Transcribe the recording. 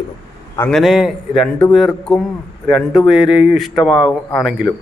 അങ്ങനെ രണ്ടുപേർക്കും രണ്ടുപേരെയും ഇഷ്ടമാണെങ്കിലും.